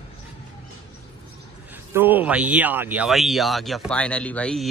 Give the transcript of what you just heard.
तो भाई आ गया, भाई आ गया फाइनली भाई।